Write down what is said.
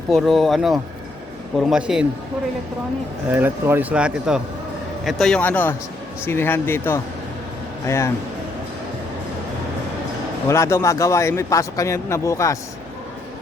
Puro ano, puro machine. Puro electronic. Electronics lahat ito. Ito yung ano, sinihan dito. Ayan. Wala daw magawa. Eh, may pasok kami na bukas.